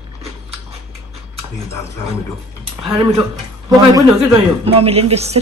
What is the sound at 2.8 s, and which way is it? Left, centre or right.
Speech, centre.